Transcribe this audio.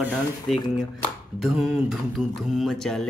Dance देखेंगे, धूम धूम धूम धूम मचा ले।